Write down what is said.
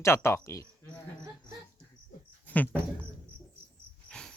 เจ้าตอกอีก